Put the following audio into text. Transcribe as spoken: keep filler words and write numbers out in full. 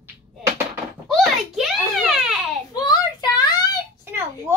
Oh, again! Four times? In a row.